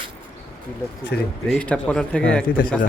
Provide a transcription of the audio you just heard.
এই staff quarter থেকে একদম।